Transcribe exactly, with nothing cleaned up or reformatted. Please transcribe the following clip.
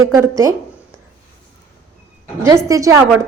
करते. जास्तीची आवड.